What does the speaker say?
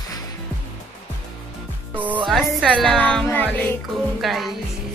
तो अस्सलाम वालेकुम गाइस।